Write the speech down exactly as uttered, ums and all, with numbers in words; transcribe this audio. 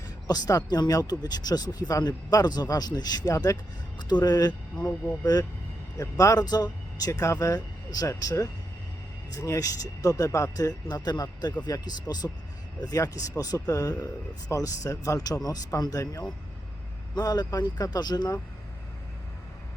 Ostatnio miał tu być przesłuchiwany bardzo ważny świadek, który mógłby bardzo ciekawe rzeczy wnieść do debaty na temat tego, w jaki sposób, w jaki sposób w Polsce walczono z pandemią. No ale pani Katarzyna